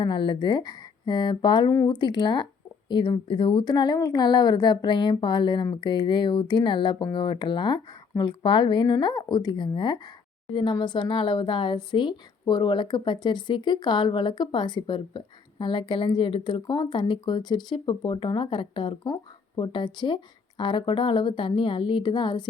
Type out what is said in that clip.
நல்லது. பாலும் ஊற்றிக்கலாம். இதை ஊற்றினாலே உங்களுக்கு நல்லா வருது. அப்புறம் ஏன் பால்? நமக்கு இதே ஊற்றி நல்லா பொங்க விட்டுறலாம். உங்களுக்கு பால் வேணும்னா ஊற்றிக்கோங்க. இது நம்ம சொன்ன அளவு தான் அரிசி. ஒரு உலக்கு பச்சரிசிக்கு கால் உலக்கு பாசிப்பருப்பு நல்லா கிளஞ்சி எடுத்துருக்கோம். தண்ணி கொதிச்சிருச்சு. இப்போ போட்டோன்னா கரெக்டாக இருக்கும். போட்டாச்சு. அரை குடம் அளவு தண்ணி அள்ளிட்டு தான் அரிசி.